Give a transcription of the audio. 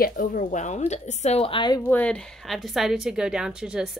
Get overwhelmed. So I've decided to go down to just